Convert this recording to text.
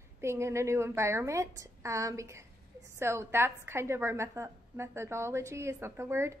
being in a new environment. So that's kind of our methodology, is that the word?